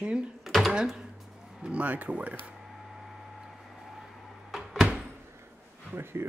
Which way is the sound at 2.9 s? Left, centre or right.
Centre.